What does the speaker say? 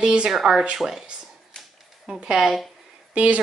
These are archways, okay? These